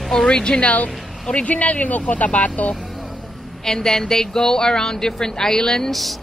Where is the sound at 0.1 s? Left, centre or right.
Left.